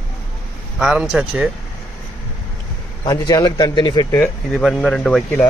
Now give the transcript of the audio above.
ஆரம்பிச்சாச்சு. 5 சேனலுக்கு தனித்தனி ஃபெட்டு. இது பாருங்க, 2 வைக்கல.